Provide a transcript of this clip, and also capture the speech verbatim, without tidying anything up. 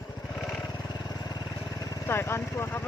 ต่อยออนทัวร์ครับ